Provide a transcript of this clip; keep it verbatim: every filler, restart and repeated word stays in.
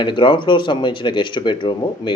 And ground floor సంబంధించిన guest bedroom. మీ.